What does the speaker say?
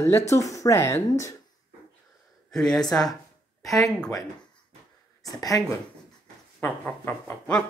Little friend who is a penguin. It's a penguin.